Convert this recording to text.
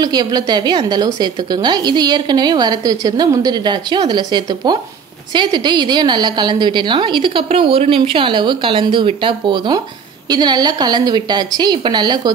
உங்களுக்கு எவ்வளோ தேவையோ அந்த அளவு சேர்த்துக்குங்க. இது ஏற்கனவே வறுத்து வச்சுருந்த முந்திரி திராட்சையும் அதில் சேர்த்துப்போம். சேர்த்துட்டு இதையும் நல்லா கலந்து விட்டுடலாம். இதுக்கப்புறம் ஒரு நிமிஷம் அளவு கலந்து விட்டால் போதும். இது நல்லா கலந்து விட்டாச்சு. இப்போ நல்லா